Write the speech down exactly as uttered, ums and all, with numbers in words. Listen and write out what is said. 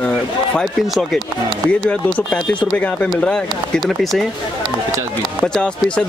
Five pin socket, तो ये जो है दो सौ पैंतीस रुपये का यहाँ पे मिल रहा है। कितने पीस है? पचास पीस। पचास पीस है।